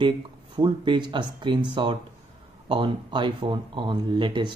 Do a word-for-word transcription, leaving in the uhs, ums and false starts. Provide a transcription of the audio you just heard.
Take full page a screenshot on iPhone on latest.